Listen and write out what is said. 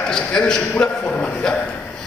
Que se quedan en su pura formalidad.